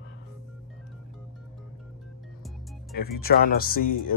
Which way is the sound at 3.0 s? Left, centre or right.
Left.